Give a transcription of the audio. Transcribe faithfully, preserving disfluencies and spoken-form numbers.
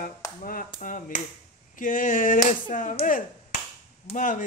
Mami, ¿quieres saber? Mami.